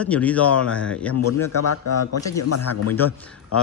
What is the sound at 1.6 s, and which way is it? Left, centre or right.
A man's voice, left.